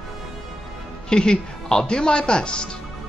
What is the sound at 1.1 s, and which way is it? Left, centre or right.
Speech, left.